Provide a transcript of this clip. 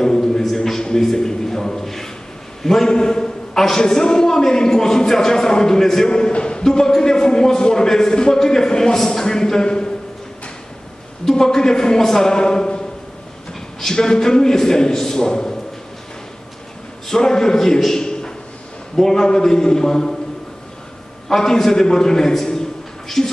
Lui Dumnezeu și cum este privită altul. Noi așezăm oamenii în construcția aceasta lui Dumnezeu după cât de frumos vorbesc, după cât de frumos cântă, după cât de frumos arată. Și pentru că nu este aici sora. Sora Gheorgheș, bolnavă de inimă, atinsă de bătrânețe, știți